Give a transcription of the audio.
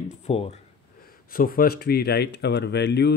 4. So first we write our values.